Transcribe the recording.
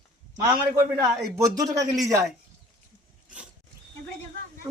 মারামারি করবি না, এই বৈদ্য টাকাকে নিয়ে যায়।